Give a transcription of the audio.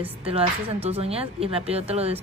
Te lo haces en tus uñas y rápido te lo